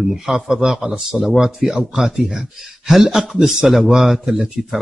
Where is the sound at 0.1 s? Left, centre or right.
Centre.